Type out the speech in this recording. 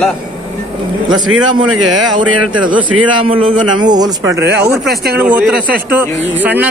ಅಲ್ಲ, ಶ್ರೀರಾಮುಲುಗೆ ಅವ್ರು ಹೇಳ್ತಿರೋದು ಶ್ರೀರಾಮುಲುಗೂ ನಮಗೂ ಹೋಲಿಸ್ಬೇಡ್ರಿ, ಅವ್ರ ಪ್ರಶ್ನೆಗಳು ಉತ್ತರಿಸಷ್ಟು ಸಣ್ಣ.